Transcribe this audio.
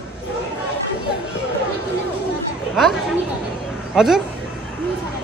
हजुर।